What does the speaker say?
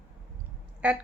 แอด